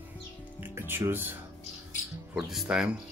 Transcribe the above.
I choose for this time.